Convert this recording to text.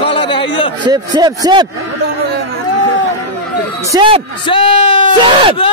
Save save save save save.